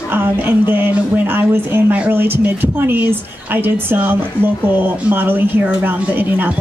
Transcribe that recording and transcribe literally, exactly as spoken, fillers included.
Um, and then when I was in my early to mid twenties, I did some local modeling here around the Indianapolis.